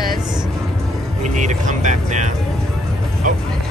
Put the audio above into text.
We need to come back now. Oh.